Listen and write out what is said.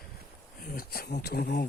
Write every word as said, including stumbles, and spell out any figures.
Evet, motorun.